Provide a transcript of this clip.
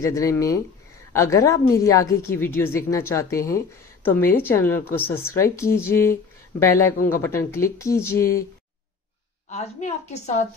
में। अगर आप मेरी आगे की वीडियोस देखना चाहते हैं तो मेरे चैनल को सब्सक्राइब कीजिए, बेल आइकन का बटन क्लिक कीजिए। आज मैं आपके साथ।